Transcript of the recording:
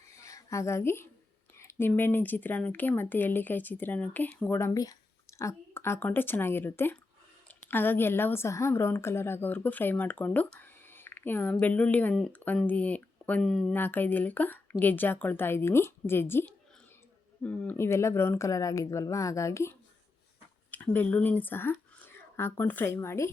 ಹಾಗಾಗಿ ನಿಂಬೆಹಣ್ಣಿನ ಚಿತ್ರಾನ್ನಕ್ಕೆ ಮತ್ತು ಎಳ್ಳಿಕಾಯಿ ಚಿತ್ರಾನ್ನಕ್ಕೆ ಗೋಡಂಬಿ ಹಾಕ್ಕೊಂಡ್ರೆ ಚೆನ್ನಾಗಿರುತ್ತೆ. ಹಾಗಾಗಿ ಎಲ್ಲವೂ ಸಹ ಬ್ರೌನ್ ಕಲರ್ ಆಗೋವರೆಗೂ ಫ್ರೈ ಮಾಡಿಕೊಂಡು, ಬೆಳ್ಳುಳ್ಳಿ ಒಂದು ಒಂದು ಒಂದು ನಾಲ್ಕೈದು ಎಲ್ಕ ಗೆಜ್ಜೆ ಹಾಕ್ಕೊಳ್ತಾ ಇದ್ದೀನಿ, ಜಜ್ಜಿ. ಇವೆಲ್ಲ ಬ್ರೌನ್ ಕಲರ್ ಆಗಿದ್ವಲ್ವ, ಹಾಗಾಗಿ ಬೆಳ್ಳುಳ್ಳಿನೂ ಸಹ ಹಾಕ್ಕೊಂಡು ಫ್ರೈ ಮಾಡಿ.